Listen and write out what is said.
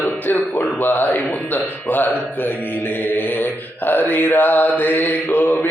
கருத்தில் கொள்வாய் உந்தன் வாழ்க்கையிலே. ஹரிராதே.